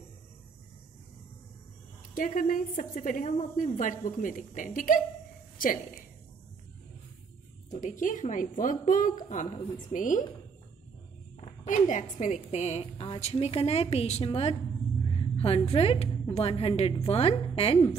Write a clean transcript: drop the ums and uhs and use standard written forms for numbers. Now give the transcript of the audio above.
क्या करना है, सबसे पहले हम अपने वर्कबुक में देखते हैं, ठीक है। चलिए, तो देखिए हमारी वर्कबुक, अब हम इसमें इंडेक्स में देखते हैं। आज हमें करना है page number 100, 101 and.